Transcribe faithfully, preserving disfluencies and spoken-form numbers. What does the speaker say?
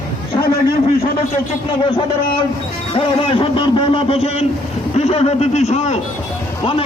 সাবেক ইউপি সদস্য চুকনগর সদর বড় ভাই সর্দার দৌলত হোসেন বিশেষ অতিথি সহ অনেক।